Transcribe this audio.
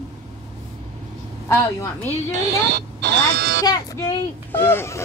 Oh, you want me to do it again? I like the cat, Jake.